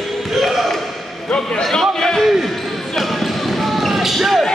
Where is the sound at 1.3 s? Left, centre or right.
Left.